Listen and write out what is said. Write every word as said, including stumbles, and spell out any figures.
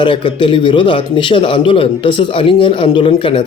कत्तलीविरोधात निषेध आंदोलन तसंच आलिंगन आंदोलन करण्यात.